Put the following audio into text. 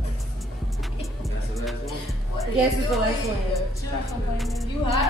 That's the last one? Yes, it's the last one. You hot?